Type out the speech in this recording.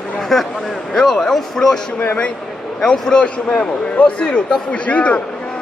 É um frouxo mesmo, hein? É um frouxo mesmo. Ô Ciro, tá fugindo?